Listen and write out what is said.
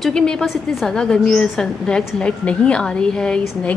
चूँकि मेरे पास इतनी ज़्यादा गर्मी में डायरेक्ट सनलाइट नहीं आ रही है इस।